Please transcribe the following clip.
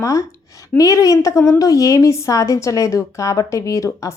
మీరు ఇంతకుముందు ఏమీ సాధించలేదు కాబట్టి వీరు.